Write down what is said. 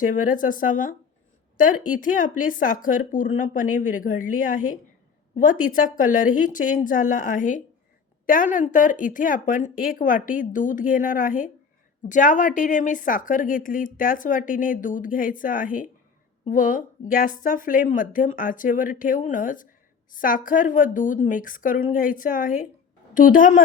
आचेवरच असावा. तर इथे आपली साखर पूर्णपणे विरघळली आहे व तिचा कलरही चेंज झाला आहे. त्यानंतर इथे आपण एक वाटी दूध घेणार आहे. ज्या वाटीने मी साखर घेतली त्याच वाटीने दूध घ्यायचं आहे व गॅसचा फ्लेम मध्यम आचेवर ठेवूनच साखर व दूध मिक्स करून घ्यायचं आहे. दुधामध्ये.